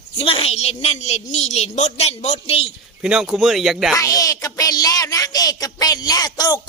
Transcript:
สิมาให้เล่นนั่นเล่นนี่ เล่นบทนั่นบทนี่ พี่น้อง คู่มื้อนี่อยากดัง พระเอกก็เป็นแล้ว นางเอกก็เป็นแล้ว โตโ